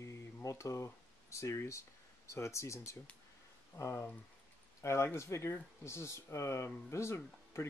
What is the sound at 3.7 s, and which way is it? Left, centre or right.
Speech, left.